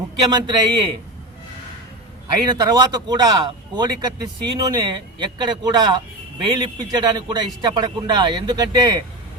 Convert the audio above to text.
ముఖ్యమంత్రి అయిన తర్వాత కూడా కోడికత్తి సీనుని ఎక్కడ కూడా బెయిల్ ఇప్పించడానికి కూడా ఇష్టపడకుండా, ఎందుకంటే